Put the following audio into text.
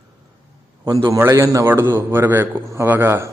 ಒಂದು ಮೊಳೆಯನ್ನು ಒಡೆದು ಬರಬೇಕು. ಆವಾಗ.